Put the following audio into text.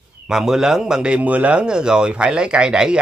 Mà mưa lớn, ban đêm mưa lớn rồi phải lấy cây đẩy ra.